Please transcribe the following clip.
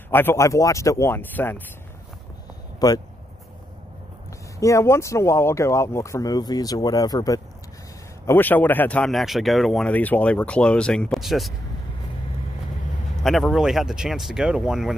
I've watched it once since. But yeah, once in a while I'll go out and look for movies or whatever, but I wish I would have had time to actually go to one of these while they were closing. But it's just, I never really had the chance to go to one when